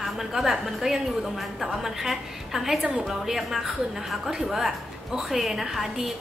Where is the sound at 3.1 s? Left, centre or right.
Centre.